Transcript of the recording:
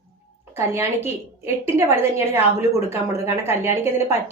കല്യാണിക്ക് 8ന്റെ പണി തന്നെയാണ് രാഹുൽ കൊടുക്കാൻ പോണത്. കാരണം കല്യാണിക്ക് അതിനെ പറ്റി.